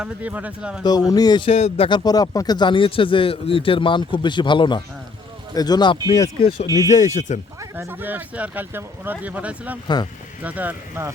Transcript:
আমি দিয়ে পাঠাইছিলাম। তো উনি এসে দেখার পরে আপনাকে জানিয়েছে যে ইটের মান খুব বেশি ভালো না, হ্যাঁ। এই জন্য আপনি আজকে নিজে এসেছেন। হ্যাঁ, নিজে আসছে। আর কালকে ওনার দিয়ে পাঠাইছিলাম। হ্যাঁ, যাতে আর না।